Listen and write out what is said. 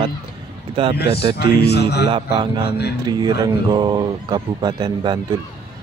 Kita berada di lapangan Trirenggo, Kabupaten Bantul.